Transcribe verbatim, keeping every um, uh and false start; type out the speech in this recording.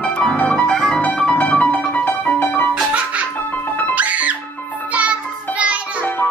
Stop spider.